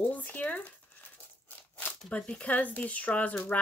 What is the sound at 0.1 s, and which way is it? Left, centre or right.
Speech, left.